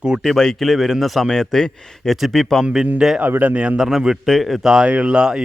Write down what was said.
Scooty ബൈക്കിൽ വരുന്ന സമയത്ത് HP പമ്പിന്റെ അവിടെ നിയന്ത്രണം വിട്ട് താഴെയുള്ള.